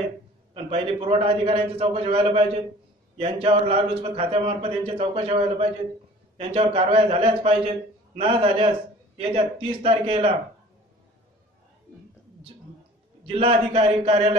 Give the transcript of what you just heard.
पण पहिले पुरवठा अधिकाऱ्यांची चौकशी व्हायला पाहिजे, यांच्यावर लाचलुचपत खात्यामार्फत यांची चौकशी व्हायला पाहिजे, त्यांच्यावर कारवाई झाल्याच पाहिजेत. न झाल्यास येत्या 30 तारखेला जिल्हाधिकारी कार्यालय.